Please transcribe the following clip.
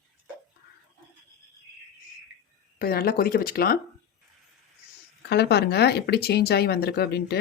இப்போ இதை நல்லா கொதிக்க வச்சுக்கலாம். கலர் பாருங்கள் எப்படி சேஞ்ச் ஆகி வந்திருக்கு அப்படின்ட்டு.